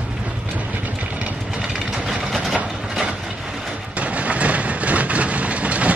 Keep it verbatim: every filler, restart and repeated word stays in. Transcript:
(no speech)